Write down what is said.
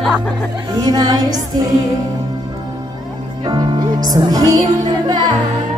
I varje steg som himlen bär.